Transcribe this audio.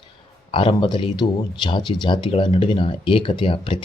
ಆರಂಭದಲ್ಲಿ ಇದು ಜಾತಿ ಜಾತಿಗಳ ನಡುವಿನ ಏಕತೆಯ.